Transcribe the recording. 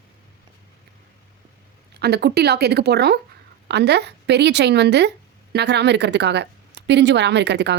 அந்த குட்டி லாக் எதுக்கு போடுறோம்? அந்த பெரிய செயின் வந்து நகராமல் இருக்கிறதுக்காக, பிரிஞ்சு வராமல் இருக்கிறதுக்காக.